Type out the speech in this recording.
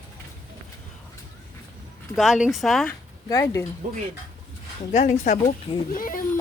Galing sa garden. Bukid. Galing sa bukid.